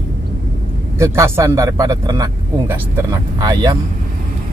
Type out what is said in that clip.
Kekhasan daripada ternak unggas, ternak ayam.